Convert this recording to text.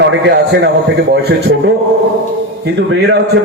অনেকে আছেন আমার থেকে বয়সে ছোট, কিন্তু মেয়েরা হচ্ছে।